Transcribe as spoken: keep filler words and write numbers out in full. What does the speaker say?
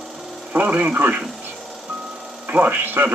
Floating cushions. Plush center.